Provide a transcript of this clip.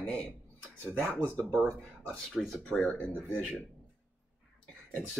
Name. So that was the birth of Streets of Prayer in the vision. And so